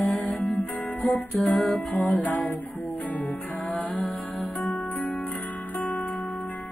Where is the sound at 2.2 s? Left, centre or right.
Left.